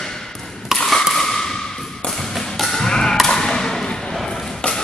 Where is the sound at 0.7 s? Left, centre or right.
Centre.